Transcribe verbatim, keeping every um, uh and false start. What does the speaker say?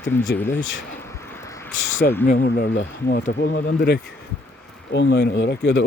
Bitirince bile hiç kişisel memurlarla muhatap olmadan direkt online olarak ya da.